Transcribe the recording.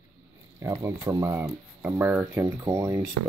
That one from American coins.